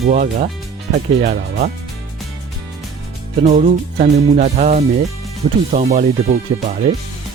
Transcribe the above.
ဘဝကဖတ်ခဲ့ရတာပါ။ကျွန်တော်တို့စံနမူနာထားရမယ့်ဝတ္ထုဆောင်းပါးလေးတစ်ပုဒ်ဖြစ်ပါတယ်။